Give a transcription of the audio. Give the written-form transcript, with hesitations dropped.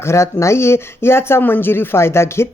घरात नाहीये याचा मंजिरी फायदा घेते.